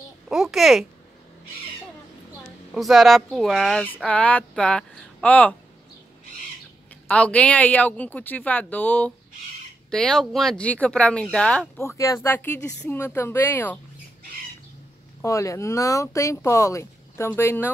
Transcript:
O quê? Os arapuás. Ah, tá. Ó, alguém aí, algum cultivador, tem alguma dica para me dar? Porque as daqui de cima também, ó. Olha, não tem pólen. Também não.